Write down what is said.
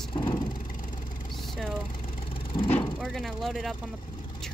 So we're gonna load it up on the